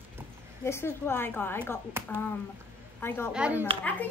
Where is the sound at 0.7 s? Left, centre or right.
Centre.